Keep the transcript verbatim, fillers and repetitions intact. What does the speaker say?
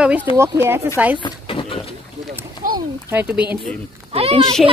We used to walk here, exercise. Try to be in, in shape.